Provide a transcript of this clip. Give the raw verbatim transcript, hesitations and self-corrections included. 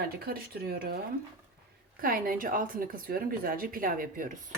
Güzelce karıştırıyorum. Kaynayınca altını kısıyorum. Güzelce pilav yapıyoruz.